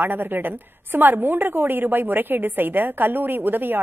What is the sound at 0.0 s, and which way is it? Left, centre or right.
A woman's voice, right.